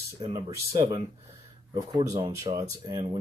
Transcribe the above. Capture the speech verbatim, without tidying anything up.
And number seven of cortisone shots. And when